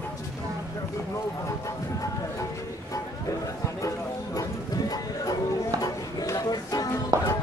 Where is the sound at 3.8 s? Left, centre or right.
Left.